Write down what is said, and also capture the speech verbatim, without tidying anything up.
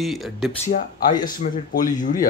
Dipsia, I estimated polyuria.